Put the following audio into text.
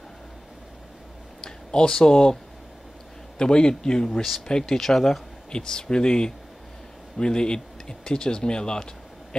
Also, the way you respect each other, it's really, really, it teaches me a lot.